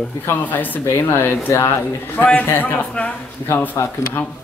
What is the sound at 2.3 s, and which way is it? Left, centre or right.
Speech, left.